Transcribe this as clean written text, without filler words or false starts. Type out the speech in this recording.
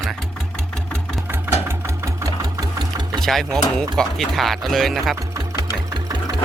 นะ จะใช้หัวหมูเกาะที่ถาดเอาเลยนะครับ นี่